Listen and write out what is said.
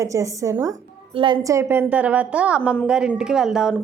చేసాను. లంచ్ అయిపోయిన తర్వాత అమ్మమ్మ గారి ఇంటికి వెళ్దాం.